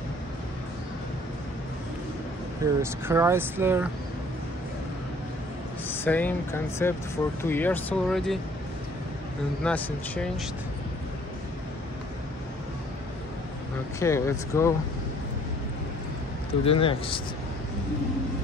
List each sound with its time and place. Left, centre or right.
2.6 s speech: centre
5.9 s speech: centre
9.6 s speech: centre
13.9 s speech: centre
16.6 s speech: centre